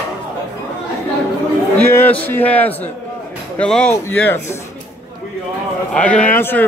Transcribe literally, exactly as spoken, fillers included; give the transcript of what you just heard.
Yes, she has it. Hello? Yes. I can answer.